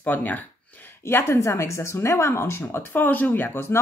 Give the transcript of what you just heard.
Spodniach. Ja ten zamek zasunęłam, on się otworzył, ja go znowu.